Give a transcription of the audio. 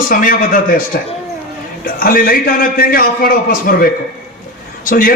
ಸಮಯ ಬದ್ಧತೆ ಅಷ್ಟೇ. ಅಲ್ಲಿ ಲೈಟ್ ಆನ್ ಆಗ್ತಂಗೆ ಆಫ್ ಮಾಡಿ ವಾಪಸ್ ಬರಬೇಕು. ಸೊ.